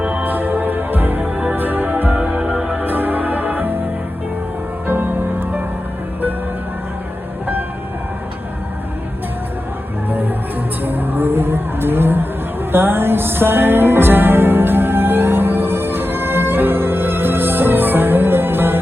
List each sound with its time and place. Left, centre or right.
0.0 s music: right
2.7 s music: right
4.9 s music: right
10.1 s music: right